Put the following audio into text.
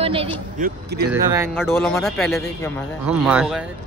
ये कितना महंगा डोल हमारा पहले से फेमस है।